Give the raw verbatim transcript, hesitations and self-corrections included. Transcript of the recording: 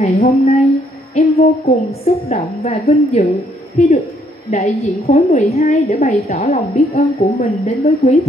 Ngày hôm nay, em vô cùng xúc động và vinh dự khi được đại diện khối mười hai để bày tỏ lòng biết ơn của mình đến với quý.